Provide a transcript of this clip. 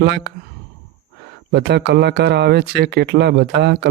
બધા કલાકાર આવે છે. કેટલા બધા.